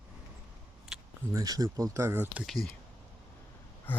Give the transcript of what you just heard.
Знайшли в Полтаві от такий.